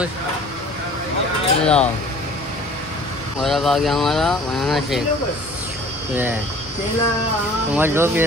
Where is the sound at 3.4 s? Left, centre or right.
Centre.